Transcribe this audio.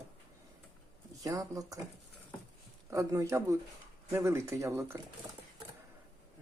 Яблуко. Одно яблуко, невелике яблуко.